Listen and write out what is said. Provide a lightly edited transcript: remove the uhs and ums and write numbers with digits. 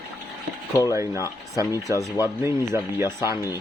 Kolejna samica z ładnymi zawijasami.